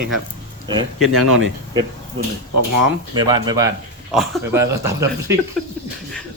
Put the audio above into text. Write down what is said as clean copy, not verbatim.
นี่ครับ เอ๊ะ เฮ็ดหยังนอนนี่ เป็นรุ่นหนึ่ง ปอกหอม แม่บ้านแม่บ้าน อ๋อ แม่บ้านก็ตำน้ำพริก